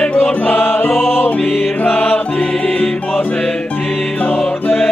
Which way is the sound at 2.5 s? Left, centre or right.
Centre.